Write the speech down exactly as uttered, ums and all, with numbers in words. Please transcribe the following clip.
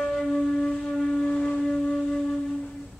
(no speech)